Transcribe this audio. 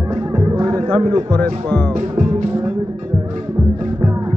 Oh, the time no correct paa.